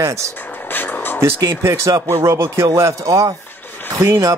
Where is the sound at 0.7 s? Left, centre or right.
Left.